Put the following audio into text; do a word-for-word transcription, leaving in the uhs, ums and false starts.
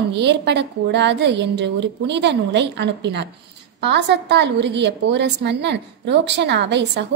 ஏற்படக்கூடாது என்று ஒரு புனித நூலை அனுப்பினார். பாசத்தால் உருகிய போரஸ் மன்னன் ரோக்ஷனாவை சகோ.